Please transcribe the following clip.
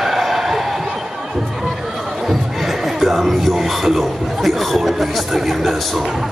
גם יום חלום יכול להסתיים באסון.